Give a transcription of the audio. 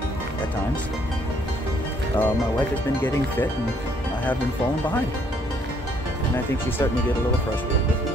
at times. My wife has been getting fit and I have been falling behind. And I think she's starting to get a little frustrated with me.